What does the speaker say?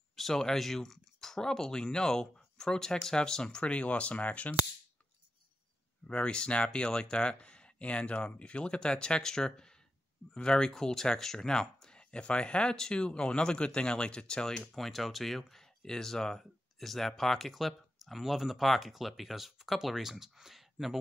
So as you probably know, Protechs have some pretty awesome action. Very snappy, I like that. And if you look at that texture, very cool texture. Now, if I had to, oh, another good thing I like to tell you, point out to you, is that pocket clip. I'm loving the pocket clip because of a couple of reasons. Number